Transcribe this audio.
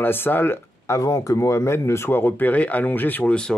La salle avant que Mohamed ne soit repéré allongé sur le sol.